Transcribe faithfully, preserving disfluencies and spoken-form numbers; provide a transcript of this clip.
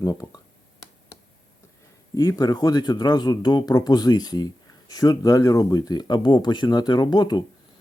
Кнопок. І переходить одразу до пропозицій, що далі робити. Або починати роботу.